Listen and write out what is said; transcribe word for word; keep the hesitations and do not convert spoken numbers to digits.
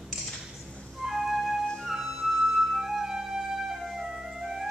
(no speech)